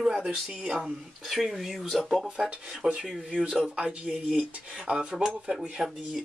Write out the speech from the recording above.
Rather see 3 reviews of Boba Fett or 3 reviews of IG-88. For Boba Fett, we have the